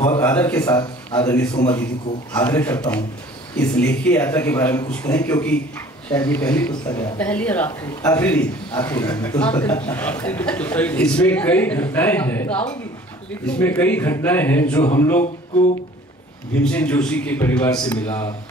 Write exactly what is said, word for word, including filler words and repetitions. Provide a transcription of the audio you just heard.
बहुत आदर के साथ आदरणीय सोमा दीदी को आग्रह करता हूँ कि इस लेखकीय यात्रा के बारे में कुछ कहें, क्योंकि शायद ये पहली पुस्तक है। पहली और आखिरी। आखिरी नहीं, आखिरी नहीं। तो इसमें कई घटनाएं हैं, इसमें कई घटनाएं हैं जो हम लोग को भीमसेन जोशी के परिवार से मिला।